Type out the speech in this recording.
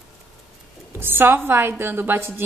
Só vai dando batidinha.